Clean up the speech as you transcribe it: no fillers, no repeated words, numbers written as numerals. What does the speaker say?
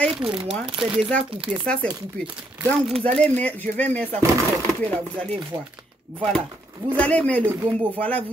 Et pour moi, c'est déjà coupé. Ça, c'est coupé. Donc, vous allez mettre, je vais mettre ça comme c'est coupé là, vous allez voir. Voilà. Vous allez mettre le gombo. Voilà.